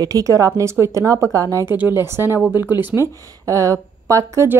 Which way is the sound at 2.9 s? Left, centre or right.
Right.